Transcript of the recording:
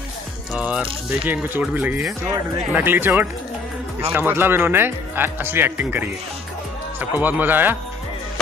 और देखिए इनको चोट भी लगी है, नकली चोट। इसका मतलब इन्होंने असली एक्टिंग करी है। सबको बहुत मज़ा आया।